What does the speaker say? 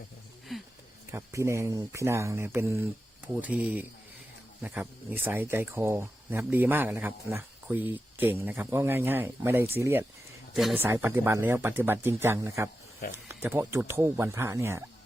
ครับพี่แนงพี่นางเนี่ยเป็นผู้ที่ นะครับนิสัยใจคอนะครับดีมากนะครับนะคุยเก่งนะครับ ก็ง่าย ๆ ไม่ได้ซีเรียสแต่ในสายปฏิบัติแล้วปฏิบัติจริงจังนะครับ ครับ เฉพาะจุดธูปวันพระเนี่ย